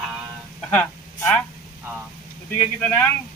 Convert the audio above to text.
Ha? Ah. Bibigyan kita ng